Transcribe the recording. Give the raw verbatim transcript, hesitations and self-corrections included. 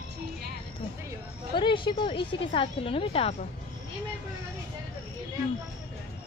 तो पर इसी को इसी के साथ खेलो ना बेटा आप।